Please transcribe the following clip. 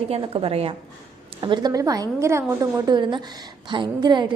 എന്നൊക്കെ പറയാം. അവർ തമ്മിൽ ഭയങ്കര അങ്ങോട്ടും ഇങ്ങോട്ടും വരുന്ന ഭയങ്കരമായിട്ട്.